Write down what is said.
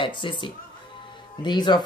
Sissy. These are